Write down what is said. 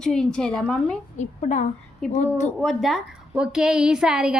చూపించేదా mummy? ఇప్పుడా? ఇప్పుడు వద్దా? ఓకే, ఈసారి.